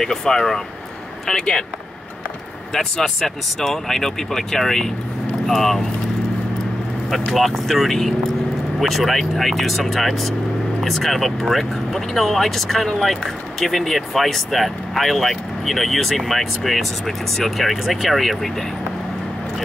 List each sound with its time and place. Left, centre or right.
0.0 s speech: centre
2.7 s speech: centre
7.1 s speech: centre